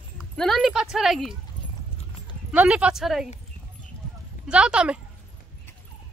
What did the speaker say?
नन्नी पाछा रहेगी, नन्नी पाछा रहेगी, जाओ तमे।